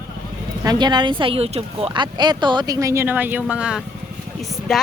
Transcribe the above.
Nandiyan na rin sa YouTube ko. At eto, tingnan nyo naman yung mga isda.